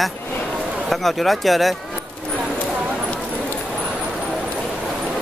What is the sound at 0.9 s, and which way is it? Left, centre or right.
Speech, centre.